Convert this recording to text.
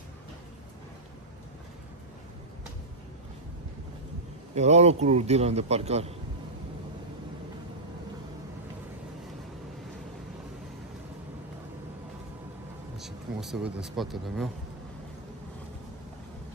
Era locul lui Dylan de parcare. Ce frumos se vede în spatele meu.